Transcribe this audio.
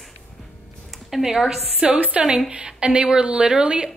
And they are so stunning. And they were literally